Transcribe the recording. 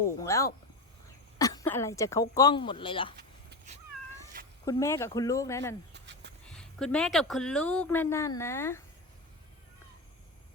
งแล้ว อะไรจะเข้ากล้องหมดเลยเหรอ คุณแม่กับคุณลูกนะนั่น คุณแม่กับคุณลูกนั่นนะ